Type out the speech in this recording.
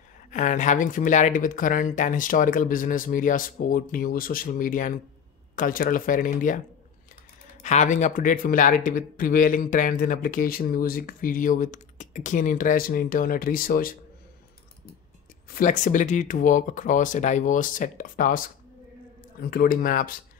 And having familiarity with current and historical business, media, sport, news, social media, and cultural affair in India. Having up-to-date familiarity with prevailing trends in application, music, video, with keen interest in internet research. Flexibility to work across a diverse set of tasks, including maps,